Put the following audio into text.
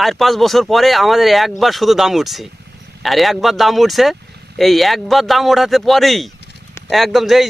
4-5 বছর পরে আমাদের একবার শুধু দাম উঠছে, আর একবার দাম উঠছে, এই একবার দাম ওঠাতে পরেই একদম যেই।